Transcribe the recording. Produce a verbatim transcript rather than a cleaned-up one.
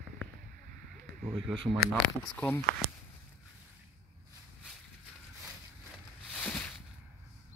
So, ich höre schon meinen Nachwuchs kommen.